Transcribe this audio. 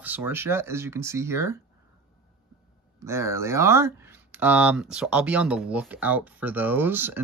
Dilophosaurus yet, as you can see here. There they are. So I'll be on the lookout for those.